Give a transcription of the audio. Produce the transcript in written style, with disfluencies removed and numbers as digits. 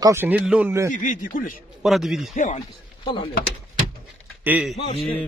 شنو اللون؟ DVD كلش. وراه DVD. هي عندك طلع عليه. إيه.